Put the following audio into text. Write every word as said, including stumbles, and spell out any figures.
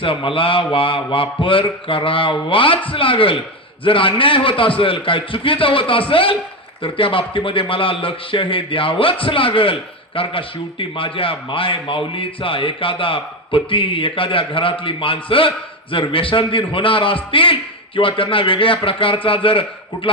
मला वा वापर करावाच लागल. जर अन्याय होत असेल, काय चुकीचं होत असेल, तर त्या बाबतीमध्ये मला लक्ष हे द्यावंच लागल. कारण का शेवटी माझ्या माय माऊलीचा एखादा पती, एखाद्या घरातली माणसं जर व्यसनाधीन होणार असतील किंवा त्यांना वेगळ्या प्रकारचा जर कुठला.